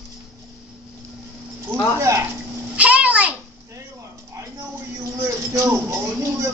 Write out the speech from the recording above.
Who's that? Haley! Taylor, I know where you live too. Oh, you live.